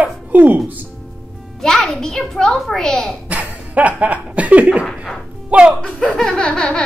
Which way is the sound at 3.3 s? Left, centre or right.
Right.